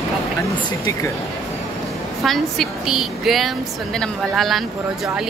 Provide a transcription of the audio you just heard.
Fun சிட்டிக்கு fun city games வந்து நம்ம விளாட்லான்னு போகிறோம். ஜாலி.